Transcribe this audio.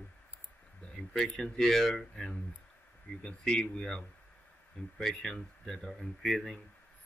The impressions here, and you can see we have impressions that are increasing.